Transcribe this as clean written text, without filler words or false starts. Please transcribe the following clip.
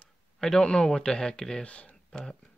I don't know what the heck it is, but.